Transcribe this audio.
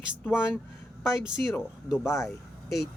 6150, Dubai.